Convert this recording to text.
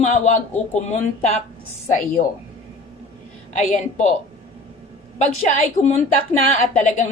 Tumawag o kumontak sa iyo. Ayan po. Pag siya ay kumontak na at talagang